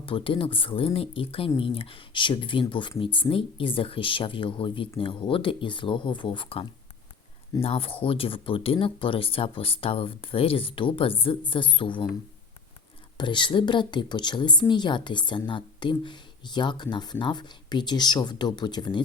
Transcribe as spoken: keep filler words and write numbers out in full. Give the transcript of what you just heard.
Будинок з глини і каміння, щоб він був міцний і захищав його від негоди і злого вовка. На вході в будинок порося поставив двері з дуба з засувом. Прийшли брати, почали сміятися над тим, як Наф-Наф підійшов до будівництва.